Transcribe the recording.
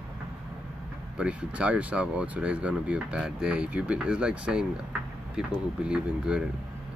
But if you tell yourself, oh, today's gonna be a bad day, it's like saying people who believe in good.